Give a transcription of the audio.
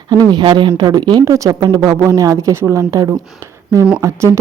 అని విహారీ అంటాడు. ఏంటో చెప్పండి బాబు అని ఆదికేశవులు అంటాడు. మేము అర్జెంటుగా.